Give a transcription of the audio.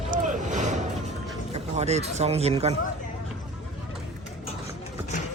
ก็พอได้ซองเห็นก่อน